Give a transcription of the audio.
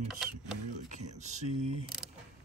You really can't see.